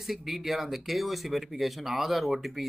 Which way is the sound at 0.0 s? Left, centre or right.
Centre.